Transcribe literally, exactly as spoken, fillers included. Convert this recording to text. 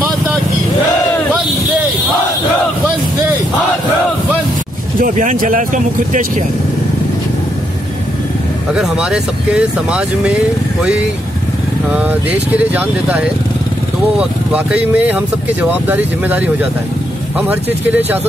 माता की वंदे वंदे वंदे। जो अभियान चला है उसका मुख्य उद्देश्य क्या है? अगर हमारे सबके समाज में कोई देश के लिए जान देता है तो वो वाकई में हम सबकी जवाबदारी, जिम्मेदारी हो जाता है। हम हर चीज़ के लिए शासन।